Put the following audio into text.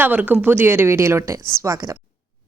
എല്ലാവർക്കും പുതിയൊരു വീഡിയോയിലോട്ട് സ്വാഗതം.